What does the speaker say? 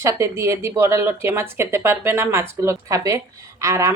সাথে দিয়ে দিব। ওরা লটিয়া মাছ খেতে পারবে না, মাছগুলো খাবে। আর।